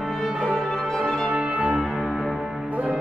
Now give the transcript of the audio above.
(no speech)